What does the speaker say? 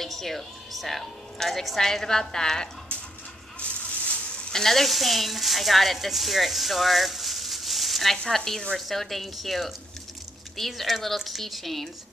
Cute. So I was excited about that. Another thing I got at the Spirit store, and I thought these were so dang cute. These are little keychains.